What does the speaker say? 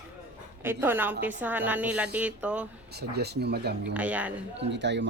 Ito, naumpisahan na nila dito. Suggest nyo, madam, yung Ayan. hindi tayo.